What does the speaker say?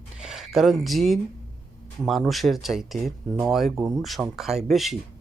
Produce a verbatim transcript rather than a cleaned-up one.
কারণ জিন মানুষের চাইতে নয় গুণ সংখ্যায় বেশি।